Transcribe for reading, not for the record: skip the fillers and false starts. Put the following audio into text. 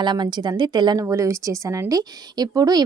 మంచిదండి. తెల్ల నువ్వులు యూస్ చేశానండి. ఇప్పుడు.